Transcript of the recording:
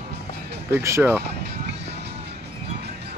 Big show.